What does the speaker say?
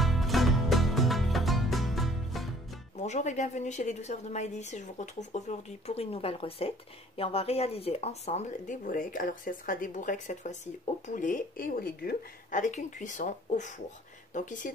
Bonjour et bienvenue chez les Douceurs de Maïlis. Je vous retrouve aujourd'hui pour une nouvelle recette et on va réaliser ensemble des boureks. Alors ce sera des boureks cette fois-ci au poulet et aux légumes avec une cuisson au four. Donc ici